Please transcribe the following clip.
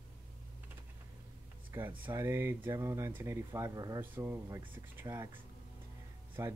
It's got side A, demo 1985 rehearsal, like 6 tracks. Side